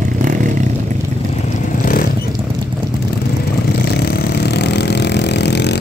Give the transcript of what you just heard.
(no speech)